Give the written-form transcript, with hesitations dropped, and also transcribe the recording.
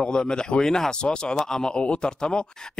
Noqdo madaxweynaha soo socda ama uu u tartamo.